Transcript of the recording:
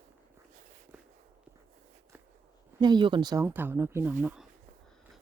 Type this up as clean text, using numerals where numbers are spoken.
เนี่ยอยู่กันสองเฒ่าเนาะพี่น้องเนาะ